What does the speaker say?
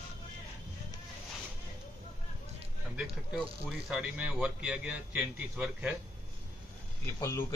आप देख सकते हो पूरी साड़ी में वर्क किया गया है, चेंटिस वर्क है। ये पल्लू पे।